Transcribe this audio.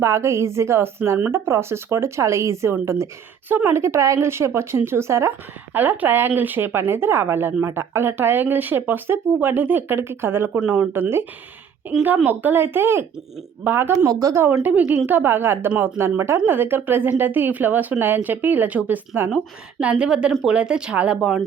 బాగా ఈజీగా వస్తుంది అనమాట. ప్రాసెస్ కూడా చాలా ఈజీ ఉంటుంది. సో మనకి ట్రయాంగిల్ షేప్ వచ్చింది చూసారా, అలా ట్రయాంగిల్ షేప్ అనేది రావాలన్నమాట. అలా ట్రయాంగిల్ షేప్ వస్తే పువ్వు అనేది ఎక్కడికి కదలకుండా ఉంటుంది. ఇంకా మొగ్గలు అయితే బాగా మొగ్గగా ఉంటే మీకు ఇంకా బాగా అర్థమవుతుంది అనమాట. నా దగ్గర ప్రజెంట్ అయితే ఈ ఫ్లవర్స్ ఉన్నాయని చెప్పి ఇలా చూపిస్తున్నాను. నందివర్ధన పూలు అయితే చాలా బాగుంటాయి.